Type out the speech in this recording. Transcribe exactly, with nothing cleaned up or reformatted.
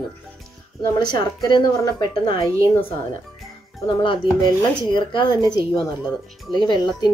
നമ്മൾ ശർക്കര എന്ന് പറഞ്ഞാൽ പെട്ടെന്ന് അയ്യുന്ന സാധനം. അപ്പോൾ നമ്മൾ അധികം വെള്ളം ചേർക്കാതെ തന്നെ ചെയ്യുക നല്ലത്. അല്ലെങ്കിൽ വെള്ളത്തിന്.